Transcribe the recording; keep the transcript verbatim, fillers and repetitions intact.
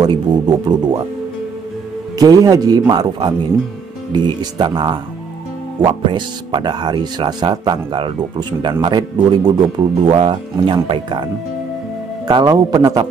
ribu dua puluh dua. Kiai Haji Ma'ruf Amin di Istana Wapres pada hari Selasa tanggal dua puluh sembilan Maret dua ribu dua puluh dua menyampaikan kalau penetapan